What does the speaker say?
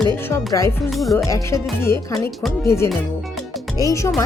সব ড্রাই ফ্রুটসগুলো একসাথে দিয়ে খানিকক্ষণ ভেজে নেব। এই সময়।